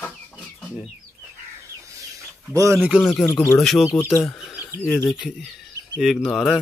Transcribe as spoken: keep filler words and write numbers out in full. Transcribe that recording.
ये बाहर निकलने का इनको बड़ा शौक होता है। ये देखिए, एक नहा रहा है।